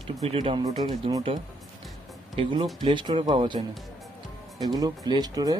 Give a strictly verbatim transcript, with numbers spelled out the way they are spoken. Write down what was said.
Video downloader এই দুটোটা, এগুলো play স্টোরে পাওয়া যায় না, এগুলো প্লে স্টোরে।